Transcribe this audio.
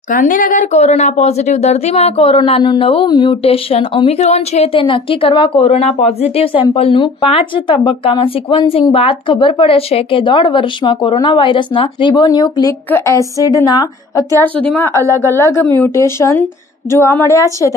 Gandhinagar corona positive દર્દીમાં કોરોનાનું નવું mutation Omicron છે તે નક્કી કરવા કોરોના પોઝિટિવ સેમ્પલનું 5 તબક્કામાં સિક્વન્સિંગ બાદ ખબર પડે છે કે 1.5 વર્ષમાં કોરોના વાયરસના રિબોન્યુક્લિક એસિડના અત્યાર સુધીમાં અલગ અલગ મ્યુટેશન જોવા મળ્યા છે.